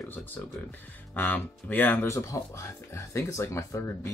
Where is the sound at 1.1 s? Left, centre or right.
Left.